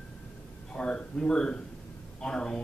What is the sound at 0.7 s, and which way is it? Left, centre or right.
A man's voice, centre.